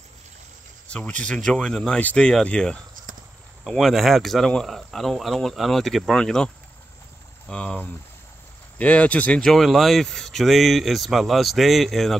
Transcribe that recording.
So we're just enjoying a nice day out here. I wanted a hat because I don't like to get burned, you know. Yeah, just enjoying life. Today is my last day, and I